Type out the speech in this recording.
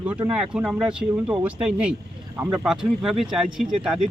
ঘটনা এখন আমরা সেই মতো অবস্থায় নেই। আমরা প্রাথমিকভাবে চাইছি যে তাদের।